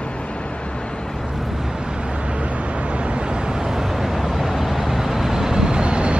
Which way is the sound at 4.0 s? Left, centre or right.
Centre.